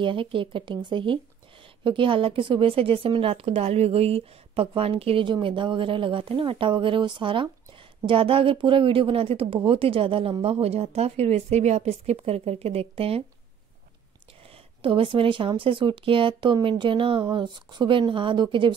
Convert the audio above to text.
है cake cutting से ही, क्योंकि हालांकि सुबह से जैसे मैंने रात को दाल भिगोई पकवान के लिए, जो मैदा वगैरह लगाते हैं ना, आटा वगैरह, वो सारा ज़्यादा अगर पूरा वीडियो बनाती तो बहुत ही ज़्यादा लंबा हो जाता, फिर वैसे भी आप स्किप कर करके देखते हैं। तो बस मैंने शाम से शूट किया है। तो मैं जो है ना सुबह नहा धो के जब।